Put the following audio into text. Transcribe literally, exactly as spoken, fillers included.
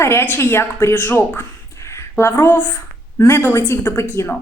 Гаряча, як пиріжок. Лавров не долетів до Пекіну.